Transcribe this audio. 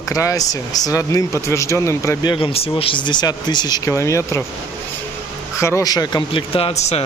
Красе, с родным подтвержденным пробегом всего 60 тысяч километров. Хорошая комплектация.